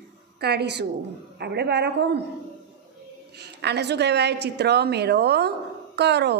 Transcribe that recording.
કાઢીશું આપણે બાળકો. આને શું કહેવાય? ચિત્ર મેળો કરો.